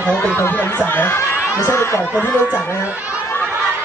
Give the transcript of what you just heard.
เขาเป็นคนที่เรารู้จักนะไม่ใช่ไปกอดคนที่ไม่รู้จักนะครับ